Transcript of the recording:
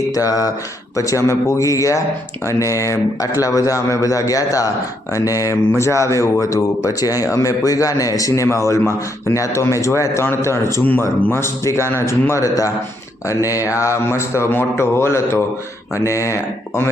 પછી અમે પૂગી ગયા અને આટલા બધા અમે બધા ગયા હતા અને મજા આવે એવું હતું. પછી અહીં અમે પૂગ્યા ને સિનેમા હોલમાં, ત્યાં તો અમે જોયા ત્રણ ત્રણ ઝુમ્મર, મસ્તિકાના ઝુમ્મર હતા અને આ મસ્ત મોટો હોલ હતો અને અમે.